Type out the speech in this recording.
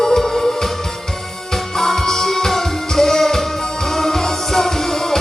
당신 언제 왔어요?